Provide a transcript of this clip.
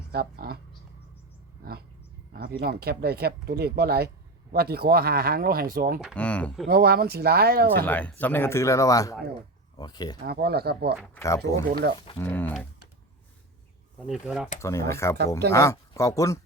ครับเอาพี่น้องแคปได้แคปตัวเลขบ่หลายว่าที่ขอหาหางเราให้สอง อืม เราว่ามันสิหลายแล้ว สิหลายสำเนียงก็ถือแล้วแล้วว่าโอเค พอแล้วครับพ่อ ครับผม โชว์โดนแล้ว อืม ตอนนี้ตัวเนาะ เท่านี้นะครับผม ครับ อ้าวขอบคุณ